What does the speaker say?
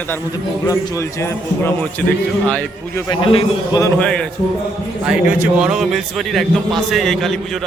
তার মধ্যে প্রোগ্রাম চলছে, প্রোগ্রাম হচ্ছে দেখছো। আর এই পুজো প্যান্ডেলটা কিন্তু উদ্বোধন হয়ে গেছে। আর এটা হচ্ছে বরানগর মিউনিসিপ্যালিটির একদম পাশেই এই কালী পুজোটা।